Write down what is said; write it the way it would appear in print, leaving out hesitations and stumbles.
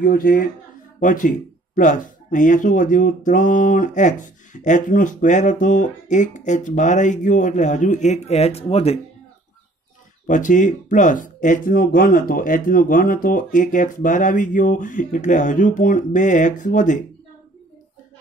ગયો છે. પછી પ્લસ અહીંયા શું વધ્યું? ત્રણ એક્સ. એચનો સ્ક્વેર હતો, એક એચ બહાર આવી ગયો, એટલે હજુ એક એચ વધે. પછી પ્લસ એચનો ઘન હતો, એચનો ઘન હતો, એક એક્સ બહાર આવી ગયો, એટલે હજુ પણ બે એક્સ વધે.